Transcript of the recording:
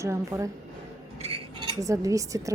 Джемпери за 203.